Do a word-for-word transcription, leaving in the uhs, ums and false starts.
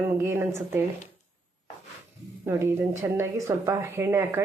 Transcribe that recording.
ನಮ್ಗೆ ಏನು ಅನಿಸುತ್ತೆ ಹೇಳಿ ನೋಡಿ. ಇದನ್ನು ಚೆನ್ನಾಗಿ ಸ್ವಲ್ಪ ಎಣ್ಣೆ ಹಾಕೊಂಡು.